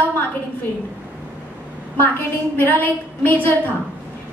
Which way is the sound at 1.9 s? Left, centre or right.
Left.